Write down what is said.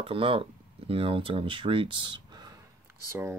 Them out, you know, on the streets. So.